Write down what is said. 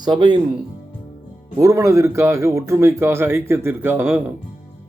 சபையின் ஒருமனதிற்காக, ஒற்றுமைக்காக, ஐக்கியத்திற்காக.